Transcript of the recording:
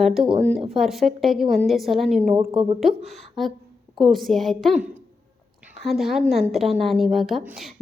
ಒಂದು ಪರ್ಫೆಕ್ಟಾಗಿ ಒಂದೇ ಸಲ ನೀವು ನೋಡ್ಕೊಬಿಟ್ಟು ಕೂರಿಸಿ, ಆಯಿತಾ? ಅದಾದ ನಂತರ ನಾನಿವಾಗ.